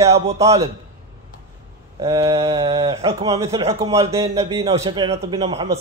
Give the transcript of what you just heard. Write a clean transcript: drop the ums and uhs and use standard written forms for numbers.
أبو طالب حكمه مثل حكم والدين نبينا وشفيعنا طبينا محمد.